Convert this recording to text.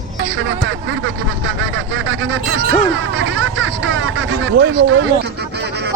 সমতায় ফিরবে কি মুস্কান রাইডার্স? অ্যাটাকিং এর চেষ্টা, অ্যাটাকিং এর চেষ্টা, অ্যাটাকিং এর ওইবো, ওইবো। কিন্তু পেয়ে গেল।